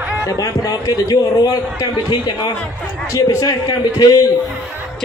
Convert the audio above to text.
ដែលបានផ្ដល់កិត្តិយសរាល់កម្មវិធីទាំងអស់ ជាពិសេសកម្មវិធី។